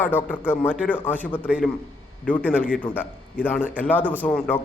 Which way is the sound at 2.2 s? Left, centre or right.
Centre.